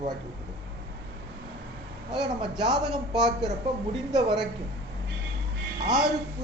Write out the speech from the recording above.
உருவாக்கி விட்டுது. ஆக நம்ம ஜாதகம் பார்க்குறப்ப முடிந்த வரைக்கும் 6க்கு.